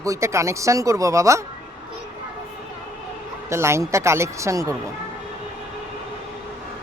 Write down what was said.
ওইটা কানেকশান করবো বাবা, তা লাইনটা কালেকশান করব।